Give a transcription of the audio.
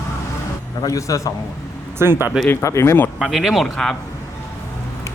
แล้วก็ user 2โหมด ซึ่งปรับได้เองปรับเองได้หมด ปรับเองได้หมดครับ